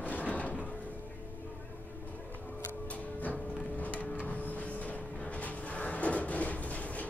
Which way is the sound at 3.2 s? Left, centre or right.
Left.